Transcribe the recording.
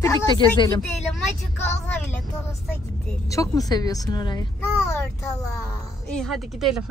Birlikte gezelim. Gidelim. Açık olsa bile Talas'a gidelim. Çok mu seviyorsun orayı? Ne olur Talas. İyi hadi gidelim.